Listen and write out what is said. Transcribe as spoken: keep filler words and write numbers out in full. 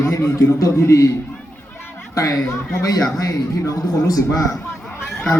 ให้มีจุดเริ่มต้นที่ดี แต่ก็ไม่อยากให้พี่น้องทุกคนรู้สึกว่าการ